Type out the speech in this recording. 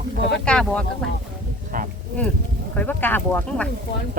ข่อยบ่กล้าบอกกันว่า ครับ ข่อยบ่กล้าบอกกันว่า